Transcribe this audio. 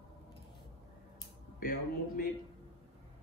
Bowel movement.